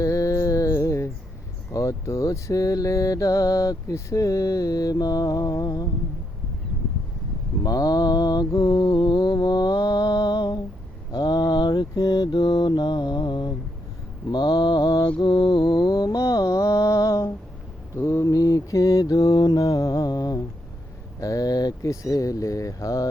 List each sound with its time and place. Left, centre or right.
0.0 s mantra: left
7.6 s mantra: left
11.1 s mantra: left
16.2 s mantra: left
17.9 s mantra: left
18.3 s mantra: left
19.6 s mantra: left
21.2 s a sound: left
22.0 s a sound: left